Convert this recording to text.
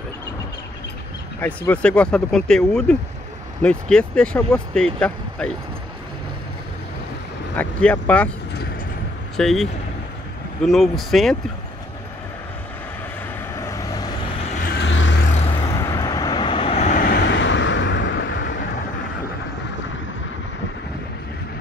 Aí se você gostar do conteúdo, não esqueça de deixar o gostei, tá? Aí. Aqui é a parte aí do novo centro.